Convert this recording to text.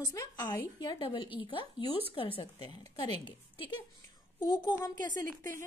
उसमें आई या double E का यूज कर सकते हैं, करेंगे, ठीक है। ऊ को हम कैसे लिखते हैं?